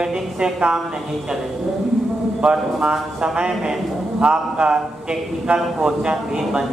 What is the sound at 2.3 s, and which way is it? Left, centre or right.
A man's voice, right.